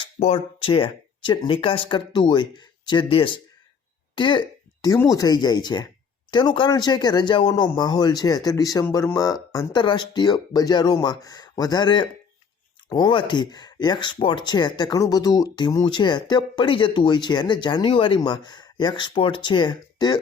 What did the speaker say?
Export છે, જે નિકાસ કરતું હોય જે દેશ, તે ધીમું થઈ જાય છે. તેનું કારણ છે કે રજાઓનો માહોલ છે તે ડિસેમ્બરમાં આંતરરાષ્ટ્રીય બજારોમાં વધારે હોવાથી એક્સપોર્ટ છે તે ઘણું બધું ધીમું છે તે પડી જતું હોય છે અને જાન્યુઆરીમાં એક્સપોર્ટ છે તે.